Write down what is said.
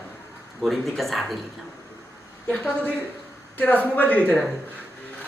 গরিব দেখিয়া ছাড় দিলাম। একটা যদি টেরাস মোবাইল দিতে জানি।